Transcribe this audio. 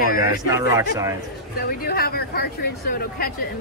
On, guys, not rock science. So we do have our cartridge, so it'll catch it and